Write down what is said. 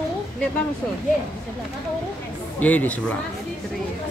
Lihat langsung. Y di sebelah. Apa huruf? Y di sebelah.